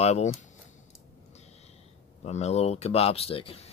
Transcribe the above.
By my little kebab stick.